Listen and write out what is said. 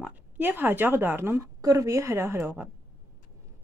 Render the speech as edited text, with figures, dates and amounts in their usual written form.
ԵՒ հաճախ դառնում կռվի հրահրողը։